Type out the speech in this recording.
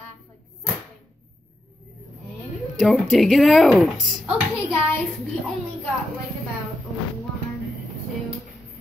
Like something. Don't dig it out. Okay, guys, we only got like about 1, 2.